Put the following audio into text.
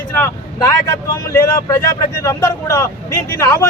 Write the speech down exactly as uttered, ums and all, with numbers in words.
నాయకత్వం లేదా ప్రజాప్రతినిధులు అందరూ కూడా నేను దీన్ని ఆమోదిస్తున్నాను.